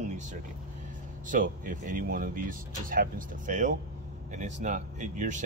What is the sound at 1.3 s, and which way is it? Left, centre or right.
Speech, right.